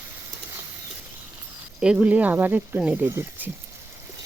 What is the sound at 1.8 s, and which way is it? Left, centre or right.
Speech, centre.